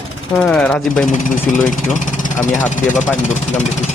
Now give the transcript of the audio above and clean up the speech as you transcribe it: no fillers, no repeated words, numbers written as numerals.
হ্যাঁ, রাজীব ভাই মুখ ধুইছিল একটু, আমি হাত দিয়ে আবার পানি ধরছিলাম দেখি।